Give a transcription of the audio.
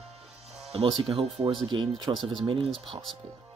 The most he can hope for is to gain the trust of as many as possible.